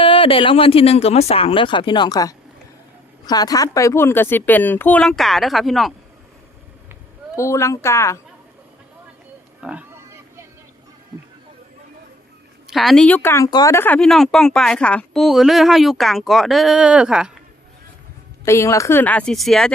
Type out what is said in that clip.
อได้รางวัลที่หนึ่งก็มาสร้างเด้อค่ะ พี่น้องค่ะ ค่ะทัดไปพุ่นก็สิเป็นผู้ลังกาเด้อค่ะ พี่น้อง ผู้ลังกา ค่ะอันนี้อยู่กลางเกาะเด้อค่ะ พี่น้องป้องปลายค่ะ ปูอือลือเฮาอยู่กลางเกาะเด้อค่ะ ติงละคืนอาจสิเสีย